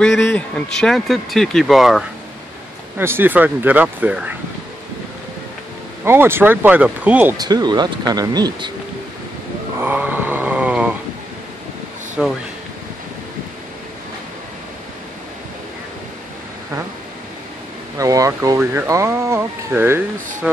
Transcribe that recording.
Widi Enchanted Tiki Bar. I'm gonna see if I can get up there. Oh, it's right by the pool too. That's kind of neat. Oh, so huh? I walk over here. Oh, okay. So